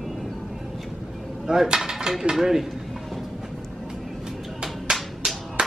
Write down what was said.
Alright, cake is ready.